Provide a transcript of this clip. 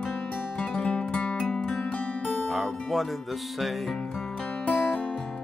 are one and the same.